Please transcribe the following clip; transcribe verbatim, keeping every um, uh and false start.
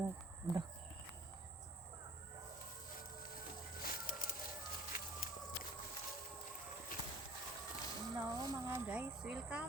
Hello mga guys, welcome.